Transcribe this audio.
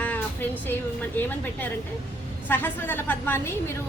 friends ఏమని పెట్టారంటే, సహస్రదళ పద్మాన్ని మీరు